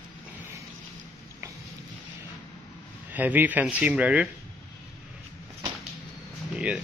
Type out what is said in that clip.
Heavy fancy embroidered. ये।